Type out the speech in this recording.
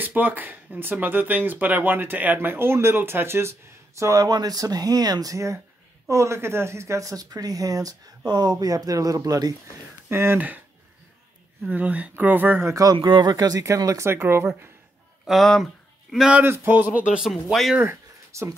Facebook and some other things, but I wanted to add my own little touches. So I wanted some hands here. Oh, look at that. He's got such pretty hands. Oh, yeah, they're a little bloody. And little Grover. I call him Grover because he kind of looks like Grover. Not as posable. There's some wire, some